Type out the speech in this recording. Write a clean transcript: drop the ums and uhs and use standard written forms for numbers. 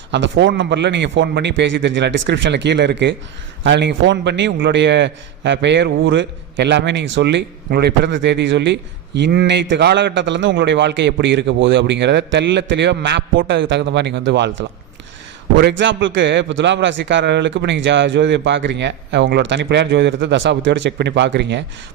அந்த ஃபோன் நம்பரில் நீங்கள் ஃபோன் பண்ணி பேசி தெரிஞ்சுக்கலாம். டிஸ்கிரிப்ஷனில் கீழே இருக்குது. அதில் நீங்கள் ஃபோன் பண்ணி உங்களுடைய பெயர், ஊர் எல்லாமே நீங்கள் சொல்லி, உங்களுடைய பிறந்த தேதி சொல்லி, இன்னைத்து காலகட்டத்திலேருந்து உங்களுடைய வாழ்க்கை எப்படி இருக்க போகுது அப்படிங்கிறத தெள்ள தெளிவாக மேப் போட்டு அதுக்கு தகுந்த மாதிரி நீங்கள் வந்து வாழ்த்தலாம். ஒரு எக்ஸாம்பிளுக்கு இப்போ துலாம் ராசிக்காரர்களுக்கு இப்போ நீங்கள் ஜோதிடம் பார்க்குறீங்க, உங்களோட தனிப்படையான ஜோதிடத்தை தசாபுத்தியோடு செக் பண்ணி பார்க்குறீங்க.